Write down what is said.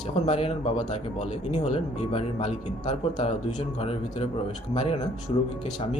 তখন মারিয়ানার বাবা তাকে বলে, ইনি হলেন এই বাড়ির মালিকিন। তারপর তারা দুইজন ঘরের ভিতরে প্রবেশ করে। মারিয়ানা সুরভিকে স্বামী